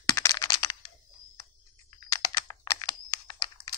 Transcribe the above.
(no speech)